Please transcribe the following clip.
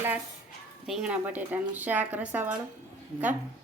રીંગણા બટેટાનું શાક રસાવાળું કા.